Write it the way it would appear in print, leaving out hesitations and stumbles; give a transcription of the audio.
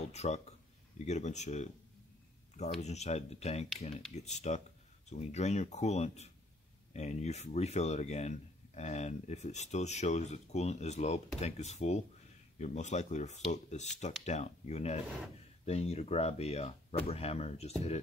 Old truck, you get a bunch of garbage inside the tank and it gets stuck. So when you drain your coolant and you refill it again, and if it still shows that coolant is low but the tank is full, you're most likely your float is stuck down. Then you need to grab a rubber hammer, just hit it.